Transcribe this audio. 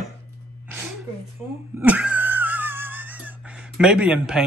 I'm graceful. Maybe in pain.